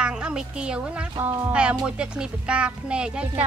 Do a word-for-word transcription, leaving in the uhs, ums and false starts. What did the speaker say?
ងមីគៀវណា ហើយអាមួយទៀតគ្នាពិការភ្នែកហើយ។